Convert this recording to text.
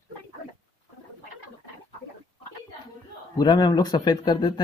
पूरा में हम लोग सफ़ेद कर देते।